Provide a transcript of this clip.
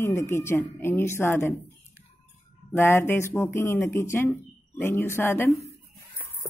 In the kitchen when you saw them? Were they smoking in the kitchen when you saw them?